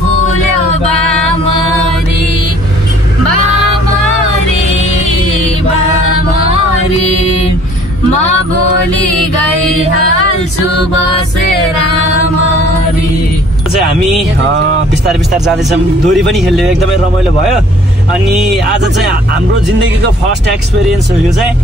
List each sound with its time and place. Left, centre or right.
16.1 s speech: centre